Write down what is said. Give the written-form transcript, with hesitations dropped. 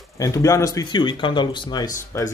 And to be honest with you, it kinda looks nice as